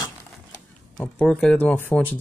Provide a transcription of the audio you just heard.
Uma porcaria de uma fonte.